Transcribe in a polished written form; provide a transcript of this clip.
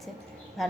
ভালো।